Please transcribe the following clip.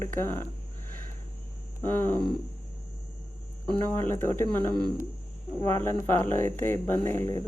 ఉన్న వాళ్ళతోటి మనం వాళ్ళని ఫాలో అయితే ఇబ్బంది ఏం లేదు.